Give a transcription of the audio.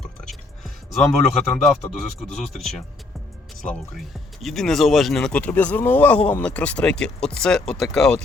Тачки. З вами був Льоха Трендавто. До зв'язку, до зустрічі. Слава Україні! Єдине зауваження, на котре б я звернув увагу вам на крострекі, оце отака от.